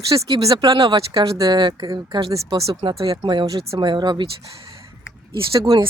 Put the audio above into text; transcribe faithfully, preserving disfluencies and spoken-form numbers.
Wszystkim zaplanować każdy, każdy sposób na to, jak mają żyć, co mają robić. I szczególnie.